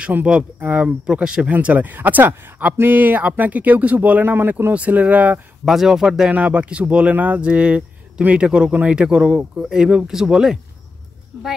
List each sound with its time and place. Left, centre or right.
0.0 s speech: centre
4.7 s speech: right
5.7 s speech: centre
6.3 s speech: right